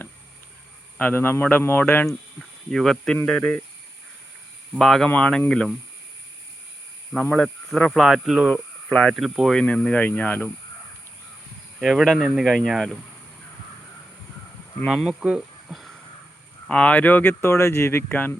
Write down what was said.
അത് നമ്മുടെ മോഡേൺ യുഗത്തിന്റെ ഒരു ഭാഗമാണെങ്കിലും നമ്മളെത്ര ഫ്ലാറ്റിൽ പോയി നിന്ന് കഴിഞ്ഞാലും എവിടെ നിന്ന് കഴിഞ്ഞാലും നമുക്ക് ആരോഗ്യത്തോടെ ജീവിക്കാൻ.